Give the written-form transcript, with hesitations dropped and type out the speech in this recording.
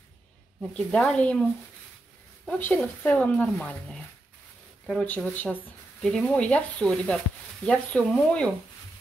Накидали ему. Вообще, в целом нормальные. Короче, вот сейчас перемою. Я все, ребят, я все мою.